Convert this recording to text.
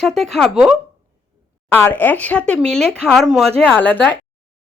সাথে খাবো, আর একসাথে মিলে খাওয়ার মজা আলাদা।